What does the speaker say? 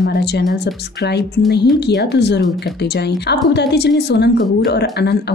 हमारा channel subscribe नहीं किया तो जरूर करते जाएं। आपको बताते चलें, सोनम कपूर और अनंत।